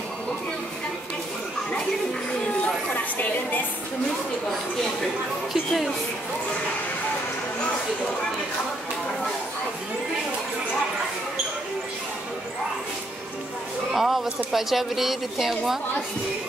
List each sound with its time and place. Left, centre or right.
2.9 s a woman's voice: left
5.5 s a woman's voice: centre
13.9 s a woman's voice: centre